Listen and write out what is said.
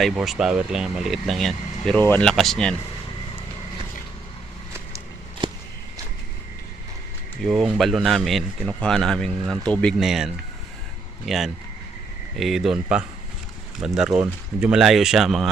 5 horsepower lang, maliit lang yan. Pero ang lakas niyan. Yung balon namin, kinukuha namin ng tubig na yan. Yan. Eh doon pa. Banda roon. Medyo malayo siya, mga